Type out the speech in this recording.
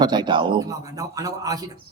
ထွက်တိုက်တာ哦 ဒီမှာနောက်အနောက်အားရှိတာ။